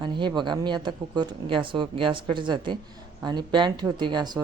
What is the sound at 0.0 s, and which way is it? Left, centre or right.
Speech, centre.